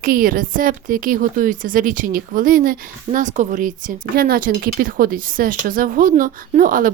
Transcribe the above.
Такий рецепт, який готується за лічені хвилини на сковорідці. Для начинки підходить все, що завгодно, ну але